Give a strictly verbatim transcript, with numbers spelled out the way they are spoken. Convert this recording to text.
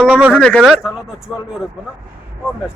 Çuvallaması ne kadar? Tarlada çuvallıyoruz bunu. on beş.